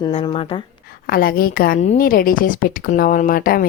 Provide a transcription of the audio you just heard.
అనమాట. అలాగే ఇక అన్నీ రెడీ చేసి పెట్టుకున్నాం అనమాట.